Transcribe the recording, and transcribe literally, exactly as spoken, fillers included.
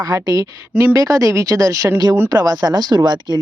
पहाटे निंबेका देवीचे दर्शन घेऊन प्रवासाला सुरुवात केली.